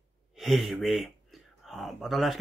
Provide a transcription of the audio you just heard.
Hirvi. Badaläskit.